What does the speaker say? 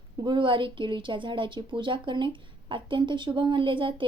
गुरुवारी केळीच्या झाडाची पूजा करणे अत्यंत शुभ मानले जाते.